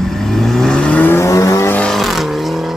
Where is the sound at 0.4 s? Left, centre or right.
Centre.